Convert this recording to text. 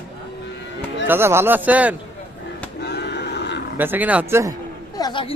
চাচা ভালো আছেন? বেচা কিনা হচ্ছে?